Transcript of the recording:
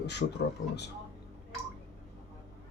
Що трапилось?